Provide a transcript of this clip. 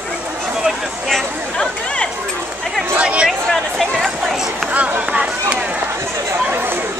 Yeah. Oh, good. I heard you and Grace were on the same airplane. Oh. Last year.